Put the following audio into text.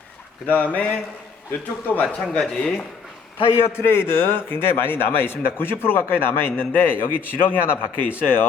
그 다음에 이쪽도 마찬가지 타이어 트레이드 굉장히 많이 남아 있습니다. 90% 가까이 남아 있는데 여기 지렁이 하나 박혀 있어요.